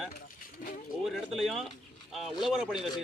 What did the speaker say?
ஒவ்வொரு இடத்துலையும் உழவர பணிகளை.